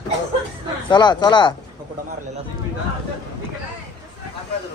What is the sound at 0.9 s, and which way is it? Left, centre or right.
Speech, centre.